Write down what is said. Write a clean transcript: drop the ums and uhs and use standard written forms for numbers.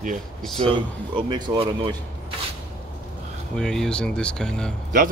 Yeah, it makes a lot of noise. We're using this kind of.